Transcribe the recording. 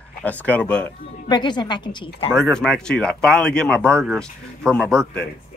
A scuttlebutt. Burgers and mac and cheese, guys. Burgers, mac and cheese. I finally get my burgers for my birthday.